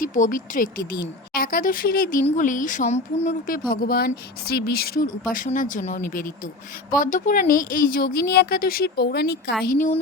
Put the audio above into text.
পবিত্র একটি দিন। একাদশীর এই দিনগুলি সম্পূর্ণরূপে ভগবান শ্রী বিষ্ণুর উপাসনার জন্য নিবেদিত। পদ্মপুরাণে এই যোগিনী একাদশীর পৌরাণিক কাহিনী।